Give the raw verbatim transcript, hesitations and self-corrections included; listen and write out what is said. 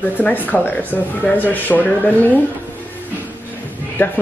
It's a nice color, so if you guys are shorter than me, definitely.